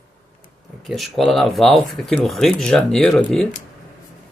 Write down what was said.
Aqui a Escola Naval fica aqui no Rio de Janeiro ali.